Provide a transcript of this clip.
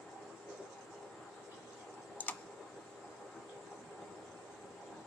(no speech)